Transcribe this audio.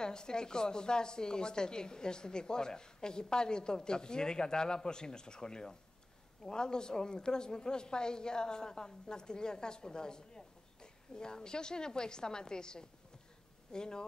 Έχει σπουδάσει αισθητικός, έχει πάρει το πτυχίο. Τα πιτσιρίκια τα άλλα πώς είναι στο σχολείο; Ο άλλος, ο μικρός μικρός πάει για ναυτιλιακά σπουδάζει. Ποιος είναι που έχει σταματήσει; Είναι.